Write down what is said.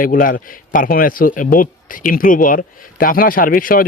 এগুলার পারফরমেন্স বহুত improve or. তে আপনার সার্বিক।